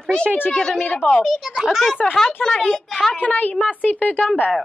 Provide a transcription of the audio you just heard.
Appreciate you giving me the bowl. Okay, so how can I eat my seafood gumbo?